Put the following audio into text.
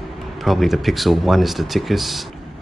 Probably the Pixel 1 is the thickest.